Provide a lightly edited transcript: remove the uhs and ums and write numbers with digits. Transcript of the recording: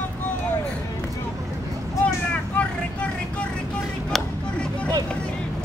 Hola, corre, corre, corre, corre, corre, corre, corre, corre.